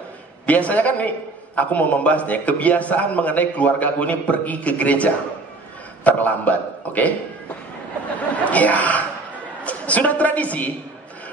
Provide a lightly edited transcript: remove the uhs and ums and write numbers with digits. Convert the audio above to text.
Biasanya kan nih, aku mau membahasnya, kebiasaan mengenai keluargaku ini pergi ke gereja terlambat, oke? Ya, sudah tradisi.